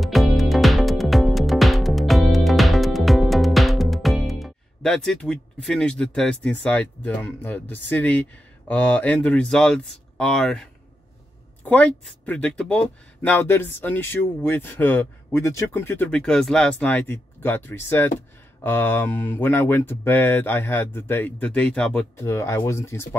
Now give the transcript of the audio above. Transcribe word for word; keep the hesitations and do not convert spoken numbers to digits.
That's it. We finished the test inside the, um, uh, the city, uh, and the results are quite predictable. Now there's an issue with, uh, with the trip computer because last night it got reset. Um, when I went to bed, I had the, da-, the data, but, uh, I wasn't inspired.